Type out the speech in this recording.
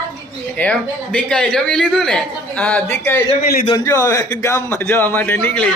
એમ દીકાએ જમી લીધું ને? હા, દીકાએ જમી લીધું ને જો હવે ગામમાં જવા માટે નીકળી.